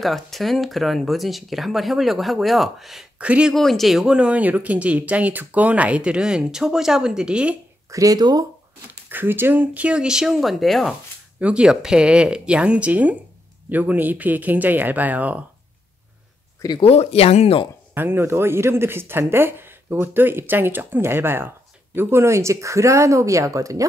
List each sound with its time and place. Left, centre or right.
0.0 s speech: centre
3.2 s speech: centre
3.5 s speech: centre
7.9 s speech: right
8.2 s speech: right
9.1 s speech: right; by 11.0 s centre
11.3 s speech: centre
16.6 s speech: left
17.9 s speech: right